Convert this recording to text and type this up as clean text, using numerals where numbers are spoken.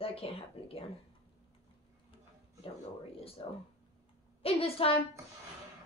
That can't happen again. I don't know where he is, though. In this time.